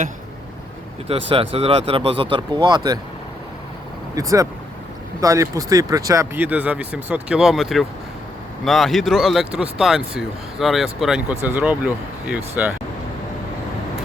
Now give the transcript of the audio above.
І те все. Це зараз треба затарпувати. І це далі пустий причеп їде за 800 кілометрів на гідроелектростанцію. Зараз я скоренько це зроблю і все.